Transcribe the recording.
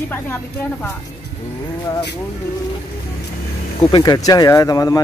Pak, sing apik Pak. 20. Kuping gajah ya, teman-teman.